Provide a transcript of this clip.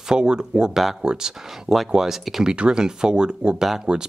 Forward or backwards. Likewise, it can be driven forward or backwards.